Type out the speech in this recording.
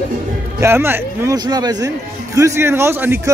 Ja, hör mal, wenn wir schon dabei sind, Grüße gehen raus an die Köln.